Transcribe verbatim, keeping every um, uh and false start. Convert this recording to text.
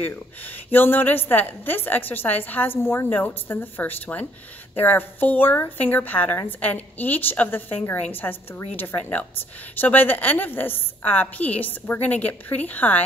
You'll notice that this exercise has more notes than the first one. There are four finger patterns, and each of the fingerings has three different notes. So by the end of this uh, piece, we're gonna get pretty high.